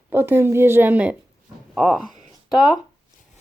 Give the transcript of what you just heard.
Potem bierzemy o to.